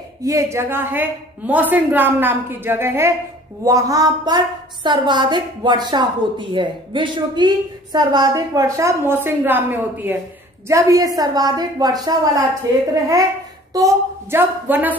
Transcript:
ये जगह है मौसिनराम नाम की जगह है, वहां पर सर्वाधिक वर्षा होती है। विश्व की सर्वाधिक वर्षा मौसिनराम में होती है। जब ये सर्वाधिक वर्षा वाला क्षेत्र है तो जब